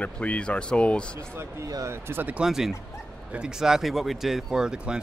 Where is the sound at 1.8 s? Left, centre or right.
Right.